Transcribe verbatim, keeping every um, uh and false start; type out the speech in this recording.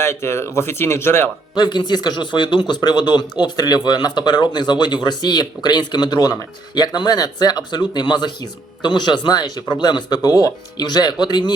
В офіційних джерелах. Ну і в кінці скажу свою думку з приводу обстрілів нафтопереробних заводів в Росії українськими дронами. Як на мене, це абсолютний мазохізм, тому що, знаючи проблеми з П П О і вже котрий місяць.